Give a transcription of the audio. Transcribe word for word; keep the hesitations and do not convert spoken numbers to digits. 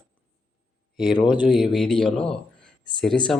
ఈరోజు ఈ వీడియోలో సిరిస.